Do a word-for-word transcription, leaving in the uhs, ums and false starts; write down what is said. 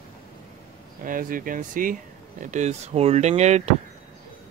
As you can see, it is holding it.